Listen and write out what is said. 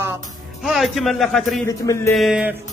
هاي تملخت ريل تملخ.